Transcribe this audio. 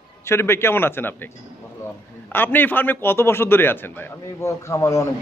শরীফ ভাই, কেমন আছেন আপনি? ভালো। আপনি এই ফার্মে কত বছর ধরে আছেন ভাই? আমি খামার অনেক।